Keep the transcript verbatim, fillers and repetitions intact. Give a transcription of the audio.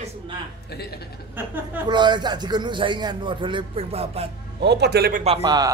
Sunah. Kula sak jikun saingan padha ping papat. Oh, padha ping papat.